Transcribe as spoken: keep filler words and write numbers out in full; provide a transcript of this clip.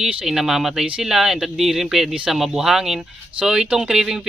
Ay namamatay sila and di rin pwede sa mabuhangin. So itong crayfish.